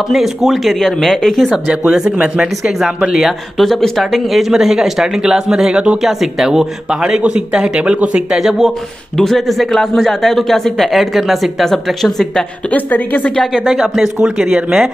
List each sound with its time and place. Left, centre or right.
0.1 s speech: centre
0.7 s speech: centre
1.5 s speech: right
3.3 s speech: centre; by 8.4 s right
8.4 s speech: centre
9.2 s speech: centre
11.0 s speech: centre
12.7 s a woman's voice: left
14.0 s speech: centre